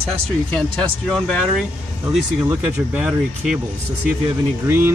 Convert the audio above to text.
Tester, you can't test your own battery. At least you can look at your battery cables to see if you have any green.